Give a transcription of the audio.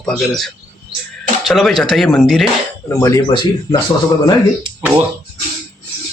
પપ્પા કરે છે. ચલો ભાઈ, જતા આવીએ મંદિરે અને મળીએ પછી. નાસ્તો વાસ્તો કોઈ બનાવી દે. ઓહો.